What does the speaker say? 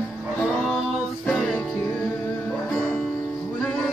Oh, thank you.